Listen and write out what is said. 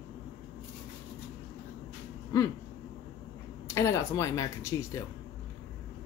And I got some white American cheese too.